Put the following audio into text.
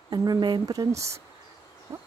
In remembrance.